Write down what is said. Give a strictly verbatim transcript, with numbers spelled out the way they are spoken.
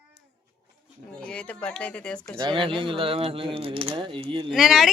ఇవైతే బట్టలు అయితే తీసుకొచ్చాను. రమేష్ లింగి, రమేష్ లింగి, నేను అడిగి.